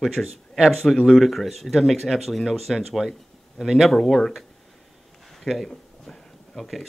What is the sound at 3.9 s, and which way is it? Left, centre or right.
Speech, centre.